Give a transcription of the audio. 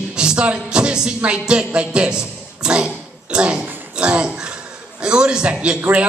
She started kissing my dick like this. I go, what is that, your grandma?